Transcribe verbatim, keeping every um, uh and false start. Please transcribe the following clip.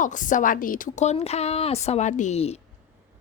สวัสดีทุกคนค่ะ สวัสดี